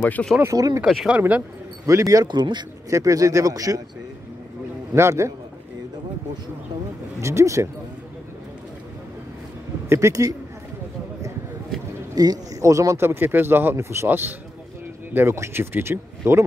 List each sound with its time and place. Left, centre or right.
0.0 s speech: centre
0.5 s a man's voice: right
1.9 s a man's voice: right
2.2 s a man's voice: right
2.9 s a man's voice: right
4.9 s speech: right
7.2 s speech: right
9.8 s speech: right
12.2 s a man's voice: right
13.0 s speech: right